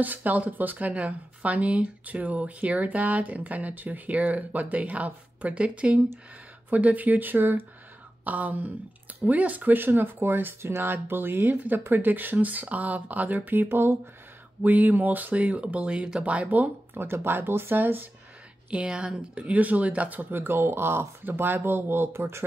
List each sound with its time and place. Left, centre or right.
0.0 s speech: right
6.7 s speech: right
8.2 s speech: right
14.6 s speech: right
15.3 s speech: right
16.4 s speech: right
16.9 s speech: right
18.7 s speech: right
19.5 s speech: right